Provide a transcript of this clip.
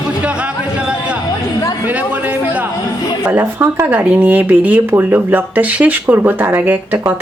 ফাঁকা গাড়ি নিয়ে বেরিয়ে পড়লো। ব্লগটা শেষ করব, তার আগে একটা কথা।